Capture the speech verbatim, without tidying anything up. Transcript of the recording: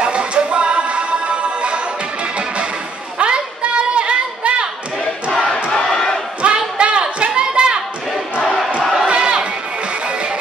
安打嘞，安打！安打，全垒打！